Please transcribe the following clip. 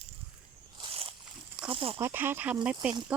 เขาบอกว่าถ้าทำไม่เป็นก็